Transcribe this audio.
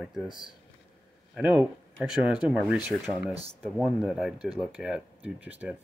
Like this. I know, actually, when I was doing my research on this, the one that I did look at, dude just had